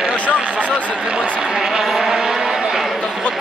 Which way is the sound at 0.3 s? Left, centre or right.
Right.